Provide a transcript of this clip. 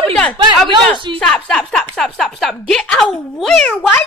Are we done? Are we done? Stop, stop, stop, stop, stop, stop. Get out where? Why?